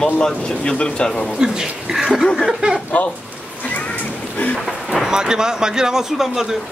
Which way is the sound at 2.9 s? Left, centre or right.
Left.